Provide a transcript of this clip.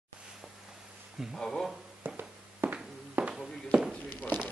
Aber das habe ich gestern ziemlich mal.